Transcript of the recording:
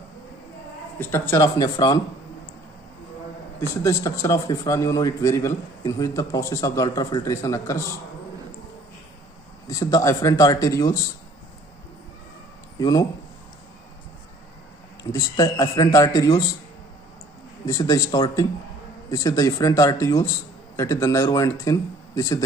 Structure of nephron. This is the structure of nephron, you know it very well, in which the process of the ultrafiltration occurs. This is the afferent arterioles, you know. This is the afferent arterioles. This is the starting. This is the efferent arterioles, that is the narrow and thin. This is the